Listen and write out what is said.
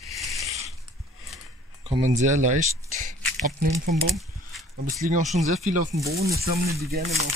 Kann man sehr leicht abnehmen vom Baum. Aber es liegen auch schon sehr viele auf dem Boden. Ich sammle die gerne mal.